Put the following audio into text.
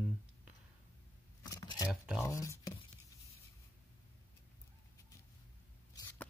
Half dollar.